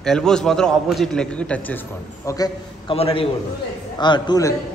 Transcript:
Elbows మాత్రం opposite లెగ్కి touch చేసుకోండి. Okay, come on, ready. 2 leg.